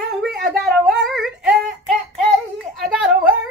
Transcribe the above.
I got a word. I got a word.